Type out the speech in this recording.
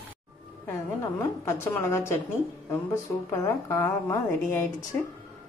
பாருங்க, நம்ம பச்சை மிளகாய் சட்னி ரொம்ப சூப்பராக காரமாக ரெடி ஆயிடுச்சு.